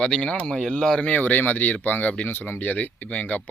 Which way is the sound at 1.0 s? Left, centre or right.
Left.